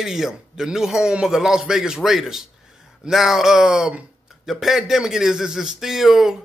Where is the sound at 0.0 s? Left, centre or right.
Centre.